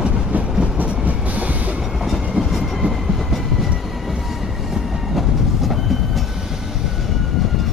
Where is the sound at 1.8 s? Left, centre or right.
Centre.